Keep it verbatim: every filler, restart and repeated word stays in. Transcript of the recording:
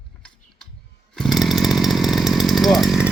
Все.